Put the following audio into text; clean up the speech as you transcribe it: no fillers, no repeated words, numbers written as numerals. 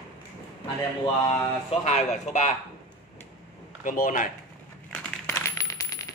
Anh em mua số 2 và số 3 combo này.